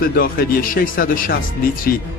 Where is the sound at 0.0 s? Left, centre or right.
Left.